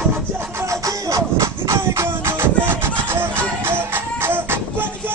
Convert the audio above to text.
Just about you. And I ain't going nowhere. Yeah.